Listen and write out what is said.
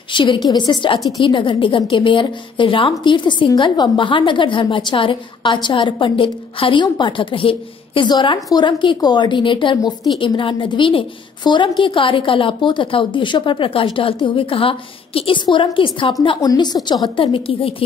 शिविर के विशिष्ट अतिथि नगर निगम के मेयर रामतीर्थ सिंघल व महानगर धर्माचार्य आचार्य पंडित हरिओम पाठक रहे। इस दौरान फोरम के कोऑर्डिनेटर मुफ्ती इमरान नदवी ने फोरम के कार्यकलापों तथा उद्देश्यों पर प्रकाश डालते हुए कहा कि इस फोरम की स्थापना 1974 में की गई थी।